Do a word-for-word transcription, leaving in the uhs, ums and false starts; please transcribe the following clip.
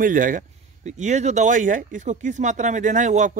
मिल जाएगा। तो ये जो दवाई है इसको किस मात्रा में देना है वो आपको।